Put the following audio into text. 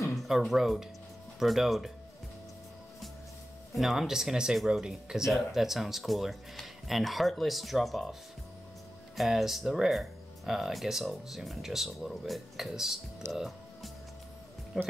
Or Road. Rodode. No, I'm just gonna say Rhodey, because that sounds cooler. And Heartless Drop Off as the rare. I guess I'll zoom in just a little bit, because the... Okay.